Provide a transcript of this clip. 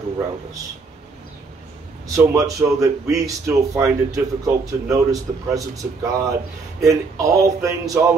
Around us. So much so that we still find it difficult to notice the presence of God in all things all